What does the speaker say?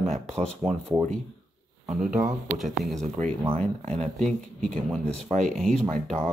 At plus 140 underdog, which I think is a great line, and I think he can win this fight, and he's my dog.